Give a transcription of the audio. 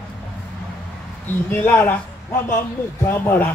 Ìnilára, wọ́n máa ń mú nǹkan mọ́ra.